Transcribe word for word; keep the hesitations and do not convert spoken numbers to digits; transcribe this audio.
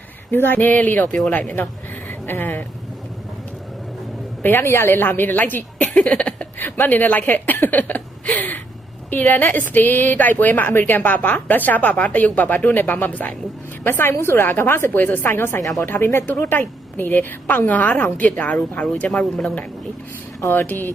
မျိုးသားနည်းလေးတော့ပြောလိုက်မယ်နော်အဲဘယ်ကနေရလဲလာမင်းလိုက်ကြည့်မနေနဲ့လိုက်ခဲ့အီရန်နဲ့အစ္စရေးတိုက်ပွဲမှာအမေရိကန်ပါပါရုရှားပါပါတရုတ်ပါပါတို့နဲ့ဘာမှမဆိုင်ဘူး။မဆိုင်ဘူးဆိုတာကမ္ဘာစစ်ပွဲဆိုဆိုင်တော့ဆိုင်တာပေါ့။ဒါပေမဲ့သူတို့တိုက်နေတဲ့ပေါင်ငါးထောင်ပစ်တာတို့ဘာလို့ကျမတို့မလုပ်နိုင်ဘူးလေ။အော်ဒီ။